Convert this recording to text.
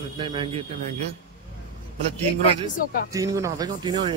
इतने महंगे, इतने महंगे, मतलब 3 गुना, 3 गुना हो गए, तीन।